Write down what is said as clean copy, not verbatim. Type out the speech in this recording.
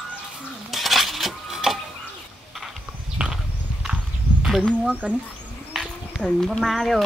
Bớng ꞌngúa ꞌcọ ꞌnị. Thửng báu ꞌmá ꞌlẹo.